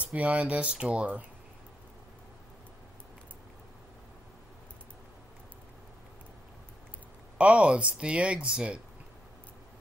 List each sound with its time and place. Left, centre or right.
0.0 s speech: right
7.3 s speech: right